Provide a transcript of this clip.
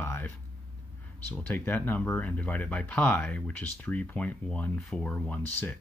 So we'll take that number and divide it by pi, which is 3.1416.